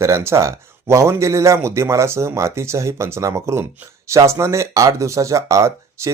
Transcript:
शेतकऱ्यांचा वाहून गेलेल्या मुद्देमालासह मातीचाही पंचनामा करून शासनाने 8 दिवसाच्या आत.